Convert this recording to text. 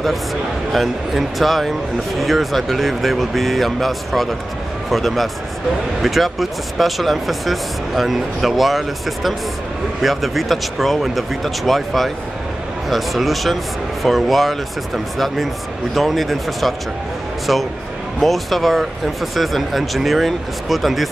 Products, and in time, in a few years, I believe they will be a mass product for the masses. Vitrea puts a special emphasis on the wireless systems. We have the VTouch Pro and the VTouch Wi-Fi solutions for wireless systems. That means we don't need infrastructure. So most of our emphasis in engineering is put on these